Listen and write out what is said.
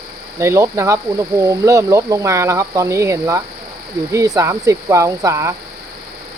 ในรถนะครับ อุณหภูมิเริ่มลดลงมาแล้วครับ ตอนนี้เห็นละอยู่ที่ 30 กว่าองศา